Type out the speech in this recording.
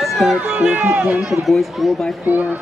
Start for heat one for the boys 4x4.